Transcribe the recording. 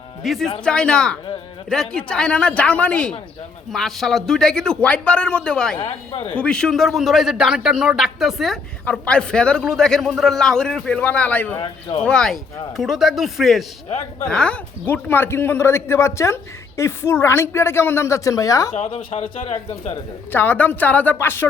This is China. এটা কি China না জার্মানি? মাশাআল্লাহ, দুইটাই কিন্তু হোয়াইট বারের মধ্যে ভাই। একবারে। খুবই সুন্দর বন্ধুরা, এই যে ডানেরটা নর ডাকতেছে, আর পায়ের ফেদার গুলো দেখেন বন্ধুরা, লাহোরের ফেল বানা আলাইব। একদম। ভাই, ঠোঁটো তো একদম ফ্রেশ। একবারে। হ্যাঁ, গুড মার্কিং বন্ধুরা দেখতে পাচ্ছেন। এই ফুল রানিং পিয়াটা কেমন দাম যাচ্ছেন ভাইয়া? চাওয়া দাম 4.5, একদম 4000। চাওয়া দাম 4500।